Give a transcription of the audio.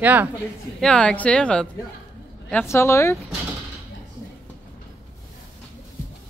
Ja, ja, ik seach it. Echt sa leuk?